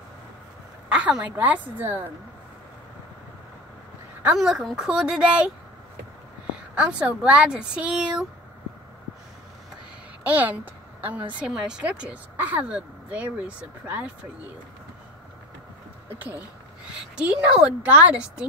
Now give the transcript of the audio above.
I have my glasses on. I'm looking cool today. I'm so glad to see you. And I'm going to say my scriptures. I have a very surprise for you. Okay. Do you know what God is thinking?